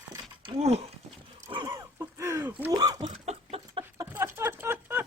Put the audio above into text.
우와. 우와.